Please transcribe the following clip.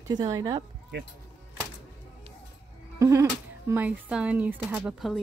Do they light up? Yeah. My son used to have a police.